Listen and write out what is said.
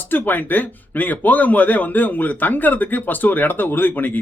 First point, நீங்க போகும்போதே வந்து உங்களுக்கு தங்கறதுக்கு ஃபர்ஸ்ட் ஒரு இடத்த உறுதி பண்ணிக்கிங்க.